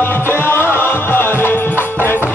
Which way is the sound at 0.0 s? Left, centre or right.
Left.